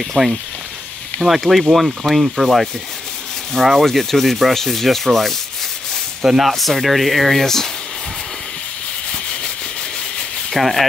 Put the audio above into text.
Clean. And like leave one clean for like, or I always get two of these brushes just for like the not so dirty areas. Kind of add.